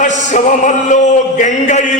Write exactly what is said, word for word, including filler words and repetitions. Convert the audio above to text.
ശവമല്ലോ ഗംഗയിൽ.